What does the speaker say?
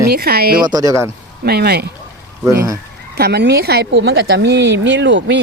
มีไข่ หรือว่าตัวเดียวกัน ไม่ เบิ่งให้ ถ้ามันมีไข่ปุ๊บมันก็จะมีลูกมี